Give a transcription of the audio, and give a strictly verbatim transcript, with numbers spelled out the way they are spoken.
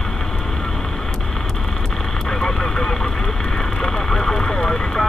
cinquante-neuf de mon côté, ça passe très très fort, hein. J'ai pas